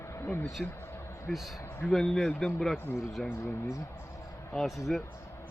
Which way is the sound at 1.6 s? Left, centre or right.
Left.